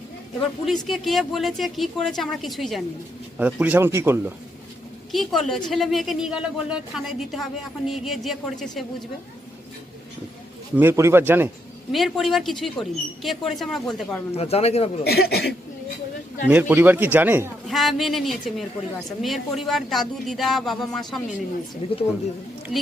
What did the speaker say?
এবার পুলিশকে কে বলেছে, কি করেছে, আমরা কিছুই জানি না। আচ্ছা, পুলিশ এখন কি করলো? কি করলো, ছেলে মেয়েকে নিয়ে গেল, বললো থানায় দিতে হবে। এখন নিয়ে গিয়ে যে করেছে সে বুঝবে। মেয়ের পরিবার জানে? মেয়ের পরিবার কিছুই করিনি, কে করেছে আমরা বলতে পারবো না। জানে কিনা পুরো? মেয়ের পরিবার কি জানে? হ্যাঁ, মেনে নিয়েছে মেয়ের পরিবার সব। মেয়ের পরিবার, দাদু, দিদা, বাবা মা সব মেনে নিয়েছে। লিখিত।